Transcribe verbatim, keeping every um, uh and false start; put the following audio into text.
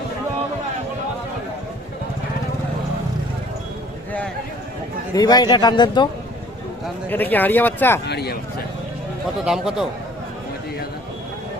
এই ভাই, এটা টান দেন তো। এটা কি আড়িয়া বাচ্চা? আড়িয়া বাচ্চা। কত দাম কত? পঁয়ত্রিশ হাজার।